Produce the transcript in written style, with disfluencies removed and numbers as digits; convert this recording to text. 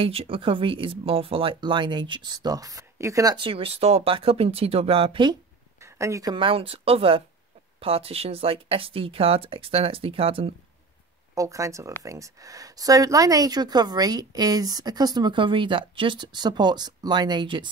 Recovery is more for like Lineage stuff. You can actually restore back up in TWRP, and you can mount other partitions like SD cards, external SD cards, and all kinds of other things. So Lineage Recovery is a custom recovery that just supports Lineage.